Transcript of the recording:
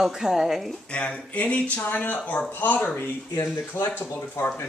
Okay. And any china or pottery in the collectible department.